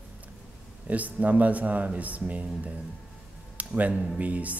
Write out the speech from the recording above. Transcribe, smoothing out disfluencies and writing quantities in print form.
It's Nambansan is mean then when we